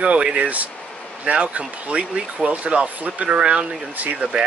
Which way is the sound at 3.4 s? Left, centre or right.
Right.